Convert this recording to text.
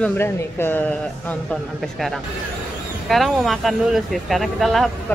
Belum berani ke nonton sampai sekarang. Sekarang mau makan dulu sih, karena kita lapar.